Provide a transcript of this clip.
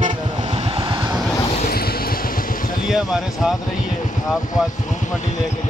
चलिए हमारे साथ रहिए, आपको आज फ्रूट मंडी लेके।